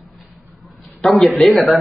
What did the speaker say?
Trong dịch lý người ta.